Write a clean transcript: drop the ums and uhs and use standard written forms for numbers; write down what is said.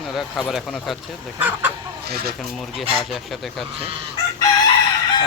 ওরা খাবার এখনও খাচ্ছে। দেখেন, এই দেখেন মুরগি হাঁস একসাথে খাচ্ছে।